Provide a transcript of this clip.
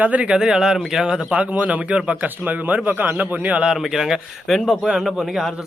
கதறி கதறி அழ ஆரம்பிக்கிறாங்க. அதை பார்க்கும்போது நமக்கே ஒரு பக்கம் கஷ்டமா இருக்கு. மறுபக்கம் அன்னபூர்ணி அழ ஆரம்பிக்கிறாங்க. வெண்பா போய் அன்னபூர்ணிக்கு ஆறுதல்.